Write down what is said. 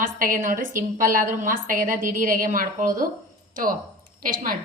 ಮಸ್ತ್ ಆಗ್ಯದ ನೋಡ್ರಿ. ಸಿಂಪಲ್ ಆದ್ರೂ ಮಸ್ತ್ ಆಗ್ಯದ. ದಿಢೀರಾಗೆ ಮಾಡ್ಕೊಳ್ಳೋದು. ತಗೋ, ಟೇಸ್ಟ್ ಮಾಡಿ.